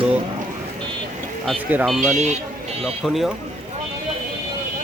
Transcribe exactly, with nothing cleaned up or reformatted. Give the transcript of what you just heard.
তো আজকের আমদানি লক্ষণীয়।